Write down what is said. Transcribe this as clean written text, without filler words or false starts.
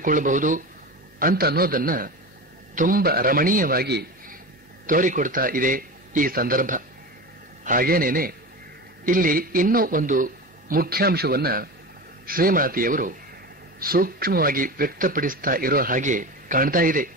ಕೊಳ್ಳಬಹುದು ಅಂತ ಅನ್ನೋದನ್ನ ತುಂಬಾ ರಮಣೀಯವಾಗಿ ತೋರಿಕೊಡ್ತಾ ಇದೆ ಈ ಸಂದರ್ಭ. ಹಾಗೇನೇನೆ ಇಲ್ಲಿ ಇನ್ನೂ ಒಂದು ಮುಖ್ಯಾಂಶವನ್ನ ಶ್ರೀಮಾತೆಯವರು ಸೂಕ್ಷ್ಮವಾಗಿ ವ್ಯಕ್ತಪಡಿಸ್ತಾ ಇರೋ ಹಾಗೆ ಕಾಣ್ತಾ ಇದೆ.